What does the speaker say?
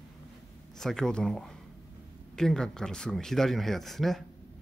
先ほどの玄関からすぐ左の部屋ですね。